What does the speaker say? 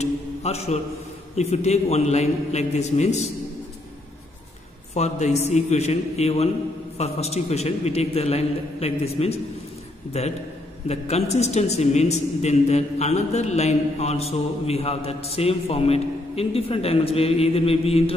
Are sure. If you take one line like this means, for this equation A1, for first equation we take the line like this means that the consistency means then that another line also we have that same format in different angles, where either may be.